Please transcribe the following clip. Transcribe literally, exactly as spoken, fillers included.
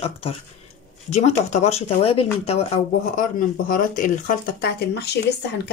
أكتر. دي ما تعتبرش توابل من تو... أو بهار من بهارات الخلطة بتاعه المحشي. لسه هنكمل.